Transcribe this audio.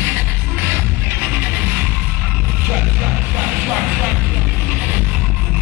Check, check, check, check, check.